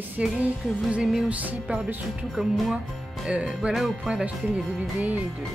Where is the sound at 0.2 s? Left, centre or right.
Centre.